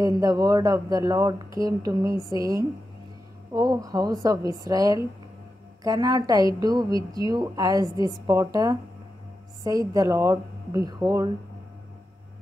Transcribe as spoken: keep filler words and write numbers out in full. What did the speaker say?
Then the word of the Lord came to me, saying, O house of Israel, cannot I do with you as this potter? Saith the Lord. Behold,